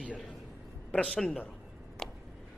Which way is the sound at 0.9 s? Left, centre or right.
Centre.